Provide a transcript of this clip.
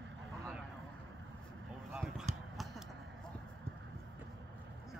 Over line. Over line.